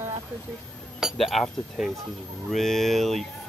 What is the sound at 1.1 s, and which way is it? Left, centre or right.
Speech, centre.